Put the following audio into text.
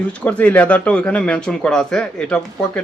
Use করছে এই লেদারটা ওইখানে মেনশন করা আছে। এটা পকেট।